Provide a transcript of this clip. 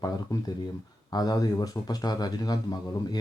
பலருக்கும் தெரியும். அதாவது இவர் சூப்பர் ஸ்டார் ரஜினிகாந்த் மகளும்.